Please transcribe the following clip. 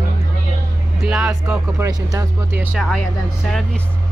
Glasgow Corporation Transport Airshire Island Service.